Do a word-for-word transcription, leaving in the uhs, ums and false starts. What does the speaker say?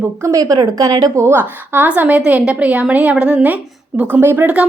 ബുക്കും പേപ്പറും എടുക്കാനായിട്ട് പോവുക. ആ സമയത്ത് എന്റെ പ്രിയാമണി അവിടെ നിന്നേ ബുക്കും പേപ്പറും എടുക്കാൻ.